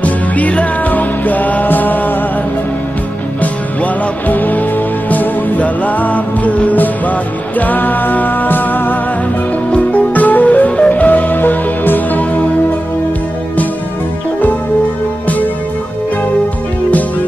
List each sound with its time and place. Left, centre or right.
0.0 s music: left
3.8 s music: left
9.7 s music: left
15.2 s music: left